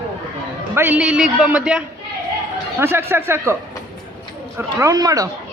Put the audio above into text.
ಬಾ ಇಲ್ಲಿ, ಇಲ್ಲಿಗೆ ಬಾ ಮಧ್ಯ. ಹಾಂ, ಸಾಕು ಸಾಕು ಸಾಕು, ರೌಂಡ್ ಮಾಡು.